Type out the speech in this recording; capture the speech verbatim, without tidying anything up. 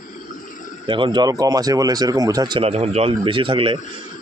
এখন জল কম আছে বলে সেরকম বোঝাচ্ছে না, যখন জল বেশি থাকলে।